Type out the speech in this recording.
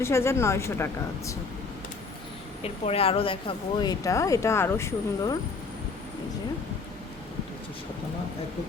900 টাকা। আচ্ছা, এরপরে আরও দেখাবো এটা, এটা আরও সুন্দর। এই যে এটা হচ্ছে 7 আনা 1।